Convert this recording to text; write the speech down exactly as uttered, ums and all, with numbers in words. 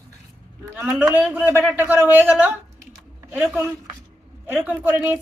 আমার নলেন গুড়ের ব্যাটারটা করা হয়ে গেল। এরকম এরকম করে নিয়েছি।